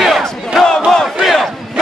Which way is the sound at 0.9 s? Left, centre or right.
Centre.